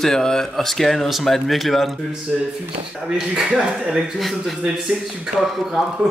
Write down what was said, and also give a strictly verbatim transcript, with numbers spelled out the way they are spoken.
Til at, at skære i noget, som er i den virkelige verden. Føles øh, fysisk. Jeg er virkelig godt. Alex Johnson, det er et sindssygt godt program på.